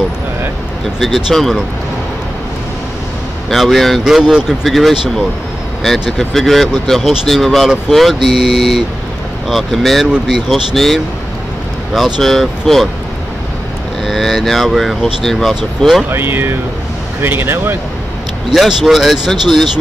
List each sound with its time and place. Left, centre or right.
0.9 s speech: centre
3.4 s speech: centre
14.0 s speech: centre
16.1 s speech: right
18.5 s speech: centre